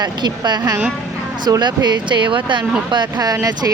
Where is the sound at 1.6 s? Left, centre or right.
Right.